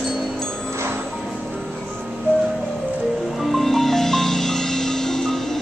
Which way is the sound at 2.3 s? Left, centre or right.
Right.